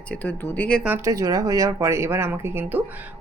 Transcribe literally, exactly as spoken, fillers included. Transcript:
তো দুদিকে কাঁধটা জোড়া হয়ে যাওয়ার পরে এবার আমাকে কিন্তু